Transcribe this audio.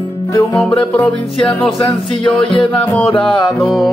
De un hombre provinciano sencillo y enamorado.